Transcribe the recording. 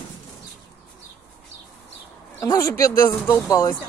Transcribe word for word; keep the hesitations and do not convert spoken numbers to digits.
Она уже, бедная, задолбалась.